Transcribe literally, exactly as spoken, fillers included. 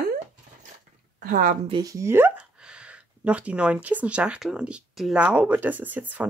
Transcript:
Haben wir hier noch die neuen Kissenschachteln und ich glaube, das ist jetzt von